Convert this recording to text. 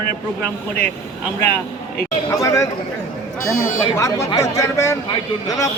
Programme করে আমরা আমাদের ভারপ্রাপ্ত চেয়ারম্যান জনাব।